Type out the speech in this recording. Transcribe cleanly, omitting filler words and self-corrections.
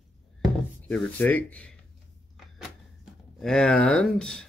Give or take. And